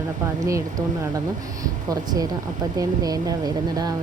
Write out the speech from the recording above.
അപ്പോൾ അതിനെ എടുത്തുകൊണ്ട് നടന്നു കുറച്ച് നേരം. അപ്പോഴത്തേനും വേണ്ട വരുന്നിടാ.